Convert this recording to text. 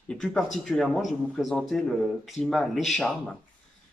Et plus particulièrement, je vais vous présenter le climat Les Charmes.